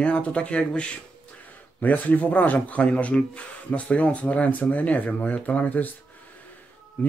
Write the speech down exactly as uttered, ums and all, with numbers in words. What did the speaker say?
Nie? A to takie jakbyś... No ja sobie nie wyobrażam, kochani, no, że na stojąco, na ręce, no ja nie wiem, no ja, to dla mnie to jest...